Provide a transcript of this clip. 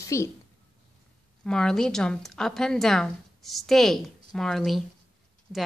Feet. Marley jumped up and down. "Stay, Marley."